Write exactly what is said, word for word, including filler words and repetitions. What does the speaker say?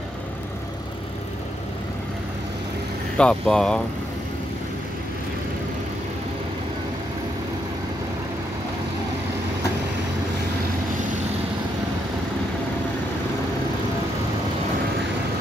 Dhaba.